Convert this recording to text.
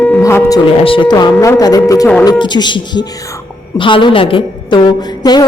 ভাব চলে আসে। তো আমরাও তাদের দেখে অনেক কিছু শিখি, ভালো লাগে। তো যাই হোক।